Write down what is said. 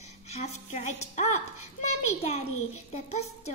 Have dried up. Mommy, Daddy, the puddle.